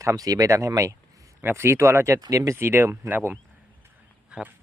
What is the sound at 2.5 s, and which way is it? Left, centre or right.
Speech, right.